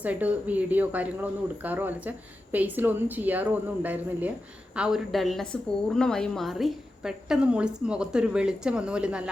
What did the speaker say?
ആയിട്ട് വീഡിയോ കാര്യങ്ങളൊന്നും എടുക്കാറോ അല്ലെങ്കിൽ ഫേസിലൊന്നും ചെയ്യാറോ ഒന്നും ഉണ്ടായിരുന്നില്ല. ആ ഒരു ഡൾനെസ് പൂർണ്ണമായും മാറി പെട്ടെന്ന് മുഖത്തൊരു വെളിച്ചം വന്ന പോലെ നല്ല.